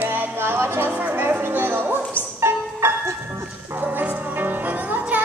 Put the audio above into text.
Gotta watch out for every little whoops.